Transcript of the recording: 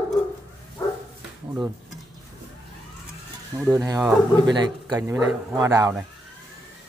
Mẫu đơn. Mẫu đơn hay hoa hồng, bên này cành, bên này hoa đào này.